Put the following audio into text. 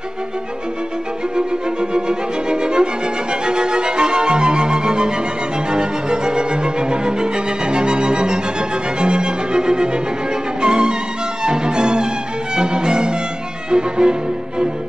(no speech)